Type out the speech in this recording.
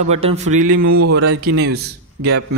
Button freely move हो रहा है कि नहीं उस गैप में।